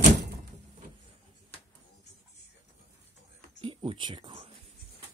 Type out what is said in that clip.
I uciekł.